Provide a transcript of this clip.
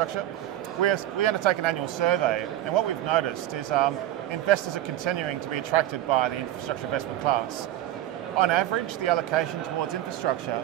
We undertake an annual survey, and what we've noticed is investors are continuing to be attracted by the infrastructure investment class. On average, the allocation towards infrastructure